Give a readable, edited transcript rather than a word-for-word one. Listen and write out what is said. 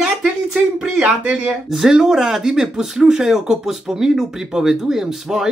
Prijateljice in prijatelje, zelo radi me poslušajo, ko po spominu pripovedujem svoje.